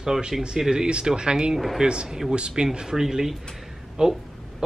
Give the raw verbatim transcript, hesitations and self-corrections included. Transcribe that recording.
So as you can see that it is still hanging because it will spin freely. Oh,